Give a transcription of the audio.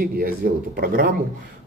Я сделал эту программу.